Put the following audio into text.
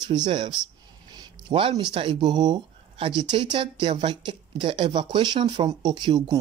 Reserves, while Mr. Igboho agitated the evacuation from Okeogun.